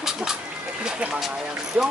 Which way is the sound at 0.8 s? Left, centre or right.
Centre.